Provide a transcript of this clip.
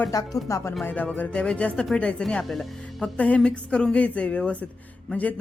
टाकतोच ना आपण मैदा वगैरे, त्यावेळेस जास्त फेटायचं नाही आपल्याला, फक्त हे मिक्स करून घ्यायचं आहे व्यवस्थित. म्हणजे.